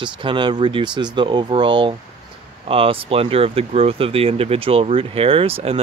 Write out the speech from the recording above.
Just kind of reduces the overall splendor of the growth of the individual root hairs. And